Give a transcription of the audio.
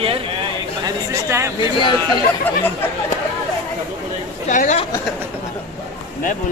And this is time. मैं।